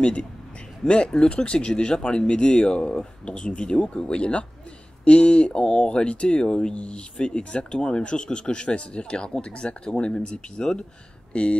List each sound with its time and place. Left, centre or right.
0.0 s speech: left
10.6 s speech: left
11.3 s speech: left